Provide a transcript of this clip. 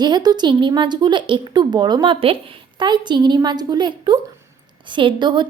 যেহেতু চিংড়ি মাছগুলো একটু বড় মাপের, তাই চিংড়ি মাছগুলো একটু সেদ্ধ হতে।